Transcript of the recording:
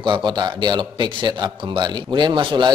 Buka kotak dialog page setup kembali. Kemudian masuk lagi.